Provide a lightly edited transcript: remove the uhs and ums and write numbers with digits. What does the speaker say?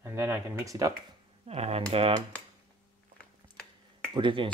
And then I can mix it up and put it in.